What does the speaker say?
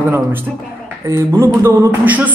Almıştık. Bunu burada unutmuşuz.